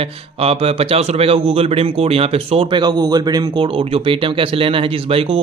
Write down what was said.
आप 50 रुपये का Google Paytm code, यहाँ पे 100 रुपये का Google Paytm code, और जो पेटीएम कैसे लेना है जिस भाई को वो।